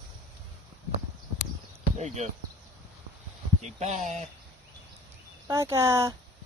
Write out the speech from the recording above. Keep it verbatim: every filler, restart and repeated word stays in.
There you go. Say bye. Bye, guy.